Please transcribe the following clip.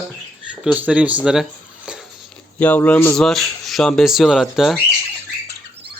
Göstereyim sizlere. Yavrularımız var. Şu an besliyorlar hatta.